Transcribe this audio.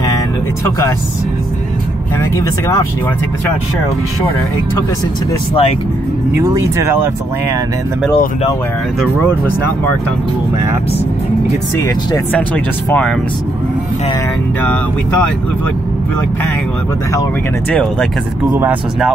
And it took us, and it gave us like an option. You want to take this route? Sure, it'll be shorter. It took us into this like newly developed land in the middle of nowhere. The road was not marked on Google Maps. You could see it's essentially just farms. And we thought, we were like panicking, like, what the hell are we gonna do? Like, because Google Maps was not